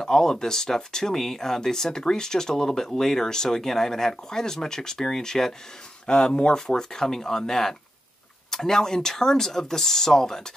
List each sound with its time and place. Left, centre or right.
0.0 s speech: centre
6.0 s speech: left